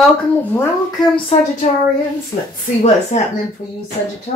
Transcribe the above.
Welcome, welcome, Sagittarians. Let's see what's happening for you, Sagittarians.